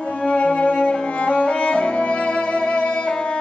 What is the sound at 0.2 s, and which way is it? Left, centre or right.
Music, left.